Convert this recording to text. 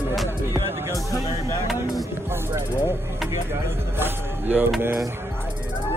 You had to go to the very back. What? Yo, man.